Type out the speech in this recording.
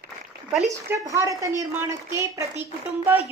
ಬಲಿಷ್ಠ ಭಾರತ ನಿರ್ಮಾಣಕ್ಕೆ ಪ್ರತಿ ಕುಟುಂಬ.